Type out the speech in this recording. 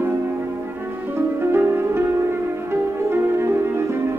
(no speech)